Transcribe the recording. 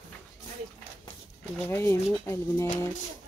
Vraiment البنات.